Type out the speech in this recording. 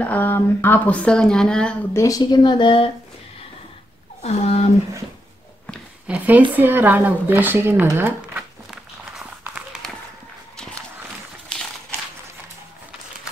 ആ പുസ്തകം ഞാൻ ഉദ്ദേശിക്കുന്നത് എഫേസ്യരാണ് ഉദ്ദേശിക്കുന്നത്.